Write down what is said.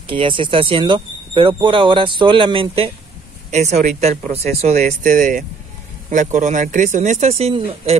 Que ya se está haciendo, pero por ahora solamente es ahorita el proceso de la corona del Cristo. En esta sí,